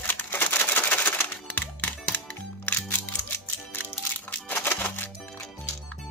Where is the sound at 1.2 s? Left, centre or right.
Left.